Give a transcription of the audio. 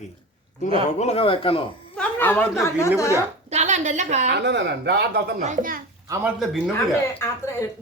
তোমরা সকল খাও এক কেন? আমার দিলে ভিন্ন করিয়া। ডালান ডালা খা। না না না না, আর দাতাম না, আমার দিলে ভিন্ন করিয়া।